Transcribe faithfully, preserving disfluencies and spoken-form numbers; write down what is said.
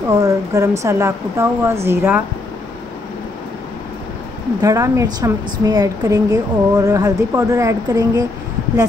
और गरम मसाला कुटा हुआ, ज़ीरा, धड़ा मिर्च हम इसमें ऐड करेंगे और हल्दी पाउडर ऐड करेंगे।